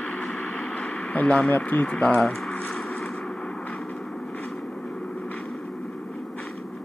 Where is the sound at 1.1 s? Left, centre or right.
Left.